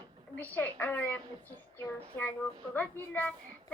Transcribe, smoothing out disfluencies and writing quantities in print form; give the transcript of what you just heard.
Bir şey öğrenmek istiyoruz yani okulda. Diller.